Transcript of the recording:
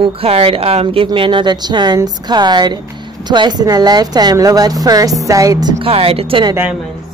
Card, give me another chance card, twice in a lifetime, love at first sight card, 10 of diamonds.